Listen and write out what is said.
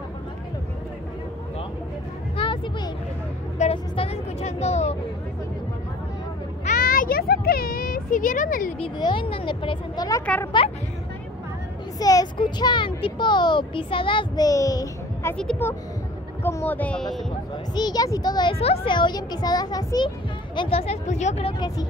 No, sí voy a ir. Pero se están escuchando. Ah, ya sé que si vieron el video en donde presentó la carpa, se escuchan tipo pisadas de... así tipo como de sillas y todo eso, se oyen pisadas así. Entonces, pues yo creo que sí.